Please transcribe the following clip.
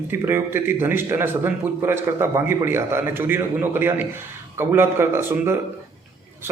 યુક્તિ પ્રયુક્તિથી ઘનિષ્ઠ અને સઘન પૂછપરછ કરતા ભાંગી પડ્યા હતા અને ચોરીનો ગુનો કર્યાની કબૂલાત કરતા સુંદર.